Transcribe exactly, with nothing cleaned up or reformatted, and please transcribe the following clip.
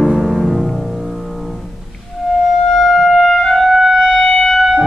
(no speech)